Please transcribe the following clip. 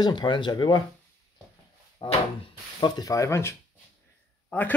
Pounds everywhere. 55 inch. I could.